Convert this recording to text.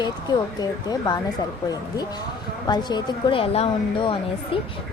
చేతికి okay okay బాగానే సరిపోయింది. వాళ్ళ చేతికి కూడా ఎలా ఉందో అనేసి.